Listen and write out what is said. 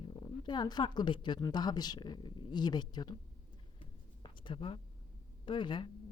Yani farklı bekliyordum. Daha bir iyi bekliyordum kitabı. Böyle.